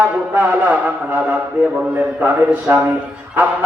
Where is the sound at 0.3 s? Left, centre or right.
Right.